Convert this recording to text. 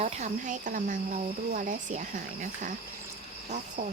ทำให้กระมังเรารั่วและเสียหายนะคะ ก็คน